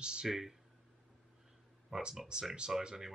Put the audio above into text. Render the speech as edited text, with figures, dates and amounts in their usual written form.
See, well, that's not the same size anyway.